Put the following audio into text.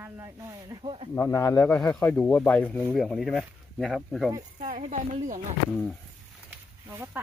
หน่อยๆแล้วอะ นานแล้วก็ค่อยๆดูว่าใบเหลืองๆกว่านี้ใช่ไหมเนี่ยครับคุณผู้ชม ใช่ให้ใบมันเหลืองอ่ะ เราก็ตัด